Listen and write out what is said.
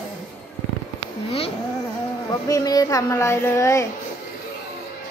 บ๊อบบี้ไม่ได้ทำอะไรเลย